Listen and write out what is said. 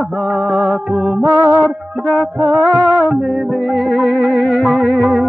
তোমার দেখা মেলে।